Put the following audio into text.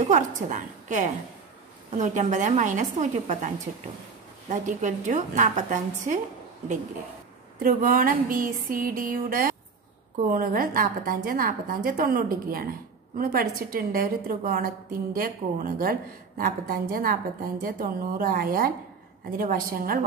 കുറച്ചതാണ്. Okay, 150 minus 135 കിട്ടും. That equal to 45 degree. ത്രികോണം BCDയുടെ കോണുകൾ 45 45 90 ഡിഗ്രിയാണ്. നമ്മൾ പഠിച്ചിട്ടുണ്ട്, ഒരു ത്രികോണത്തിന്റെ കോണുകൾ 45 45 90 ആയാൽ അതിന്റെ വശങ്ങൾ.